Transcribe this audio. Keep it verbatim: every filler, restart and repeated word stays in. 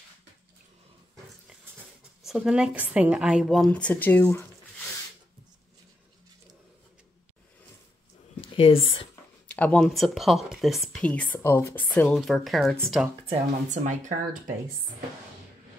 So the next thing I want to do is I want to pop this piece of silver cardstock down onto my card base.